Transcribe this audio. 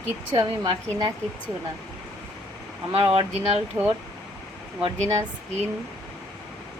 কিচ্ছু আমি মাখি না, কিচ্ছু না। আমার অরিজিনাল ঠোঁট, অরিজিনাল স্কিন।